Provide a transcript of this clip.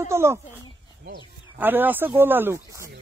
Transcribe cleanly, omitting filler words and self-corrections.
তোলো। আরে আছে গোল আলু।